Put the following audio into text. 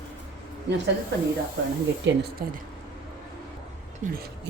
ಇನ್ನೊಂದು ಸ್ವಲ್ಪ ನೀರು ಹಾಕೊಳ್ಳೋಣ, ಗಟ್ಟಿ ಅನ್ನಿಸ್ತಾ ಇದೆ ನೋಡಿ.